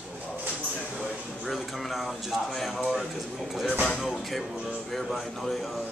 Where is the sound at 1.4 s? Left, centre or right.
Centre.